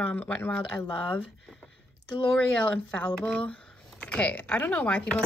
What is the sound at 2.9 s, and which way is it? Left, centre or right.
Speech, centre.